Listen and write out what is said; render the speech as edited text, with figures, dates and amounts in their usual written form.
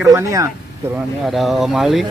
Mania. Mania ada Om Ali.